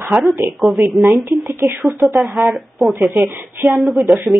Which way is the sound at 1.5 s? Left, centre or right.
Right.